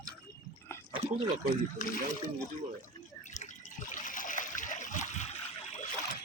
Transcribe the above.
Aku tu bakal gitu, jangan gitu.